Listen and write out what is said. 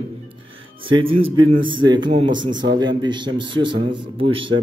Sevdiğiniz birinin size yakın olmasını sağlayan bir işlem istiyorsanız bu işlem